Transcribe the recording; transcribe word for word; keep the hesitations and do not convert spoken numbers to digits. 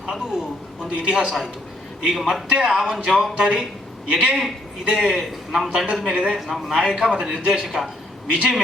ಅದು ಒಂದು ಇತಿಹಾಸ ಆಯಿತು. ಈಗ ಮತ್ತೆ ಆ ಒಂದು ಜವಾಬ್ದಾರಿ ಎಗೈನ್ ಇದೇ ನಮ್ಮ ತಂಡದ ಮೇಲಿದೆ, ನಮ್ಮ ನಾಯಕ ಮತ್ತು ನಿರ್ದೇಶಕ ವಿಜಯ್.